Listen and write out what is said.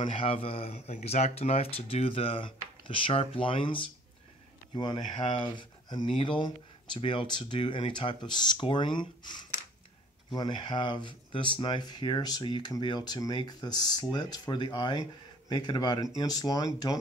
Want to have an X-Acto knife to do the sharp lines. You want to have a needle to be able to do any type of scoring. You want to have this knife here so you can be able to make the slit for the eye. Make it about an inch long. Don't